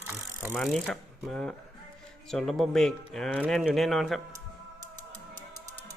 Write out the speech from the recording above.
ประมาณนี้ครับมา ส่วนระบบเบรกแน่นอยู่แน่นอนครับ